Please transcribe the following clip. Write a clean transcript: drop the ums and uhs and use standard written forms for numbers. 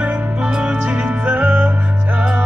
不记得。